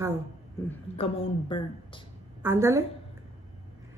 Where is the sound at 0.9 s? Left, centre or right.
Centre.